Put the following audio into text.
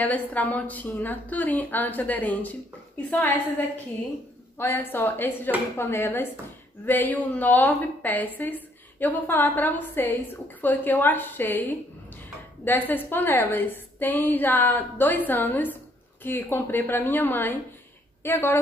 Panelas Tramontina, Turim antiaderente, e são essas aqui. Olha só, esse jogo de panelas veio 9 peças. Eu vou falar pra vocês o que foi que eu achei dessas panelas. Tem já 2 anos que comprei pra minha mãe e agora